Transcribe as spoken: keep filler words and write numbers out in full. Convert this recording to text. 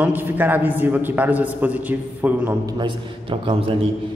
O nome que ficará visível aqui para os dispositivos foi o nome que nós trocamos ali.